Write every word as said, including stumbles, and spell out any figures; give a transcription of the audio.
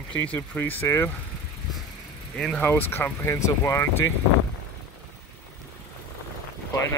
Completed pre-sale, in-house comprehensive warranty. Finance.